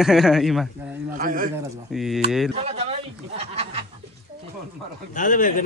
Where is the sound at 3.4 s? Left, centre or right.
Centre.